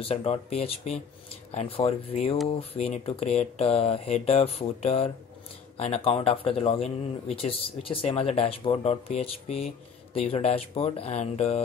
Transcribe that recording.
User.php, and for view we need to create a header, footer, and account after the login, which is same as the dashboard.php, the user dashboard. And